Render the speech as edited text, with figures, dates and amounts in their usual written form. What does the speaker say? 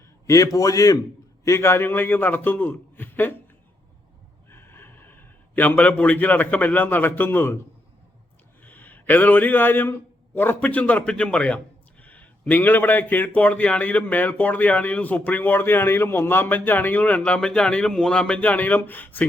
ഈ പൂജയും ഈ കാര്യങ്ങളൊക്കെ നടത്തുന്നത്, ഈ അമ്പലം പൊളിക്കലടക്കമെല്ലാം നടത്തുന്നത്. ഏതായാലും ഒരു കാര്യം ഉറപ്പിച്ചും തറപ്പിച്ചും പറയാം, നിങ്ങളിവിടെ കീഴ്ക്കോടതിയാണെങ്കിലും മേൽക്കോടതിയാണെങ്കിലും സുപ്രീം കോടതിയാണെങ്കിലും ഒന്നാം ബെഞ്ചാണെങ്കിലും രണ്ടാം ബെഞ്ചാണെങ്കിലും മൂന്നാം ബെഞ്ചാണെങ്കിലും.